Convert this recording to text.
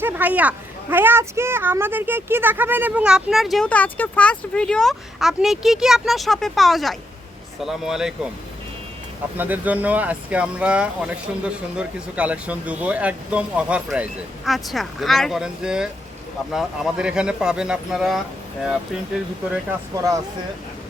ভাইয়া, ভাইয়া আজকে আমাদেরকে কি দেখাবেন এবং আপনার যেহেতু আজকে ফার্স্ট ভিডিও, আপনি কি কি আপনার শপে পাওয়া যায়? আসসালামু আলাইকুম। আপনাদের জন্য আজকে আমরা অনেক সুন্দর সুন্দর কিছু কালেকশন দেবো একদম অফার প্রাইসে। আচ্ছা, আর করেন যে আপনার আমাদের এখানে পাবেন আপনারা প্রিন্টের ভিতরে কাজ করা আছে।